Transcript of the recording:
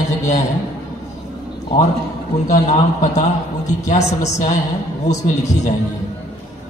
गया है और उनका नाम, पता, उनकी क्या समस्याएं हैं वो उसमें लिखी जाएंगी।